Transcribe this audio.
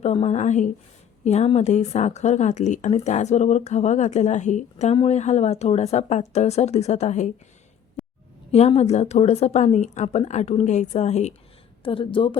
प्रमाण आहे. यामध्ये साखर घातली आणि त्याचबरोबर खवा घातलेला आहे, त्यामुळे हलवा थोडासा पातळसर दिसत आहे. यामधलं थोडंसं पाणी आपण आटवून घ्यायचं आहे. तर जो.